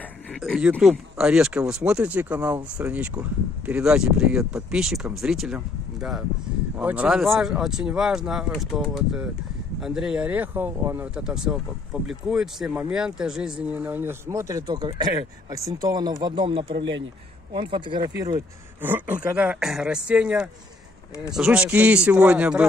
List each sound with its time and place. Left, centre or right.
0.3 s speech: centre